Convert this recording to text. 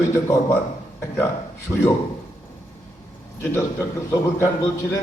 করবার একটা সুযোগ, যেটা ডক্টর সবুর খান বলছিলেন।